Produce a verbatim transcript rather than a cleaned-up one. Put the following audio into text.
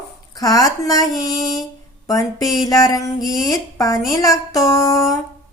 खात नाही, पण प्यायला रंगीत पाणी लागतो.